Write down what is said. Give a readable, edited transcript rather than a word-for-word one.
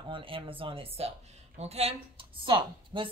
On Amazon itself. Okay, so let's